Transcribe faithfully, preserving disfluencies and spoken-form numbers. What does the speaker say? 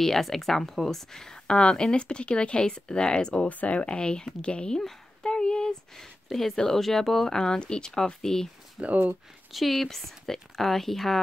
As examples. Um, in this particular case, there is also a game. There he is. So here's the little gerbil, and each of the little tubes that uh, he has.